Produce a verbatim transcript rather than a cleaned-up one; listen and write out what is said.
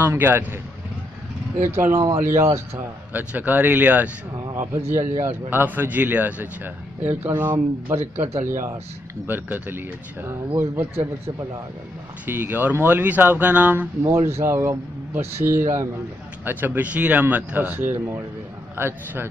नाम क्या थे? एक का नाम अलियास था। अच्छा, कारी इलियास। हाँ, हाफिज जी अलियास। हाफिज जी इलियास, अच्छा। एक का नाम बरकत अलियास। बरकत अली, अच्छा। हाँ, वो भी बच्चे बच्चे पढ़ा करता। ठीक है। और मौलवी साहब का नाम? मौलवी साहब का बशीर अहमद। अच्छा, बशीर अहमद था। बशीर मौलवी। अच्छा।